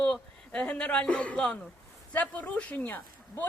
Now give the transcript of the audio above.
Генерального плану. Це порушення, бо